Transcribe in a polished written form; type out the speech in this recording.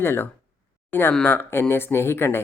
ഇല്ലല്ലോ. ഇതിനമ്മ എന്നെ സ്നേഹിക്കണ്ടേ?